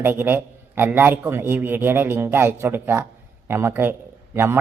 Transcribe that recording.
ഉണ്ടെങ്കിൽ എല്ലാവർക്കും ഈ വീഡിയോയുടെ ലിങ്ക് അയച്ചു കൊടുക്കുക. നമുക്ക്.